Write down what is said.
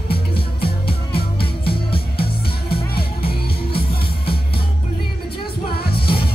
'Cause Uptown Funk don't give it to you. Saturday night and we in the spot. Don't believe me, just watch.